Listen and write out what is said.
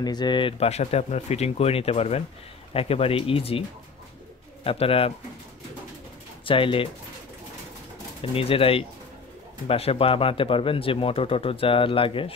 নিজের বাসাতে আপনার ফিটিং করে নিতে পারবেন, একেবারে ইজি। আপনারা চাইলে নিজেরাই বাসায় বানাতে পারবেন, যে মোটর টোটো যা লাগে।